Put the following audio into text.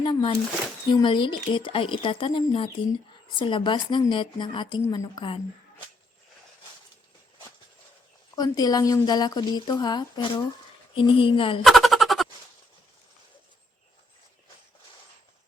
Naman, yung maliliit ay itatanim natin sa labas ng net ng ating manukan. Konti lang yung dala ko dito ha, pero hinihingal.